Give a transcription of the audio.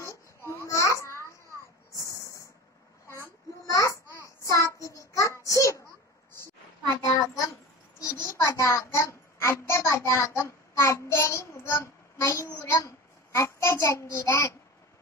நுமஸ் சாத்விகம் சிவம். பதாகம், திரிபதாகம், அர்த்த பதாகம், கர்தரி முகம், மயூரம், அர்த்தச்சந்திரன்.